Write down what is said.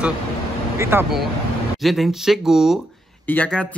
E tá bom. Gente, a gente chegou e a gatinha.